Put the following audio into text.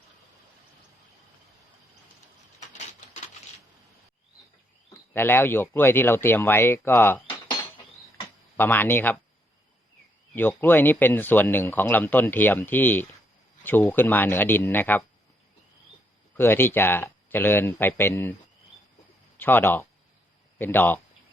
และแล้วหยวกกล้วยที่เราเตรียมไว้ก็ ประมาณนี้ครับ หยวกกล้วยนี้เป็นส่วนหนึ่งของลำต้นเทียมที่ ชูขึ้นมาเหนือดินนะครับ เพื่อที่จะเจริญไปเป็น ช่อดอก เป็นดอก